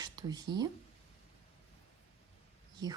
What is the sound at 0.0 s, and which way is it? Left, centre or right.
Speech, centre.